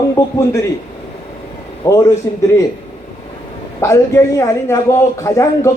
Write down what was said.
경북분들이 어르신들이 빨갱이 아니냐고 가장.